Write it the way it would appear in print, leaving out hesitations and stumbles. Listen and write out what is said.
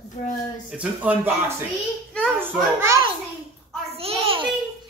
Bros. It's an unboxing. We are unboxing our gaming.